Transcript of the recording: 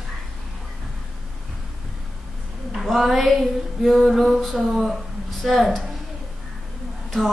Why you look so sad?